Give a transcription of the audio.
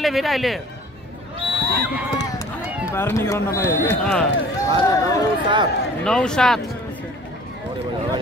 फेरि अहिले बाहिर निक्लन नपायो। 9-7।